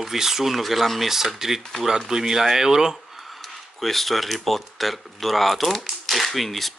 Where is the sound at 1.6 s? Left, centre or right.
Centre.